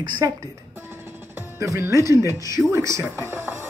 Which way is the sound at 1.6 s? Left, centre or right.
Right.